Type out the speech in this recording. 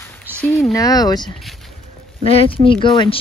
She knows. Let me go and